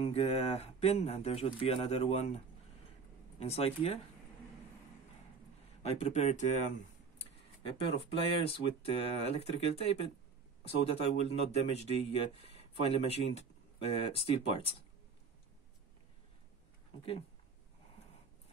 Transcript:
Pin, and there should be another one inside here. I prepared a pair of pliers with electrical tape so that I will not damage the finely machined steel parts. Okay.